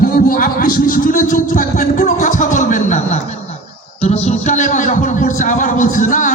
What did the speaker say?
বলবো, আপনি শুধু শুনে চুপ থাকবেন, কোনো কথা বলবেন না। তো রাসূল কালেমা যখন পড়ছে আবার বলছে না।